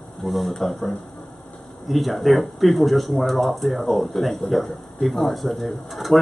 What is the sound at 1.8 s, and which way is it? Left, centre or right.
Speech, centre.